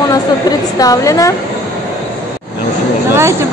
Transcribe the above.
У нас тут представлено. Давайте.